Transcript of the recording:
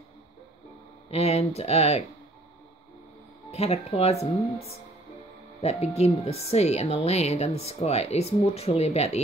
And cataclysms that begin with the sea and the land and the sky. It's more truly about the